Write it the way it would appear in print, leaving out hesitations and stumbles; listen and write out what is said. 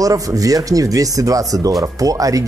верхний в $220 по оригиналу.